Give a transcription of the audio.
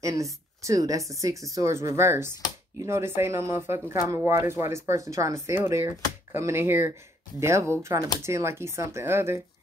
And the two, that's the Six of Swords reverse. You know this ain't no motherfucking common waters while this person trying to sell there. Coming in here, devil, trying to pretend like he's something other.